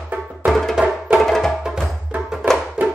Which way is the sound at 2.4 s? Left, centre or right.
Right.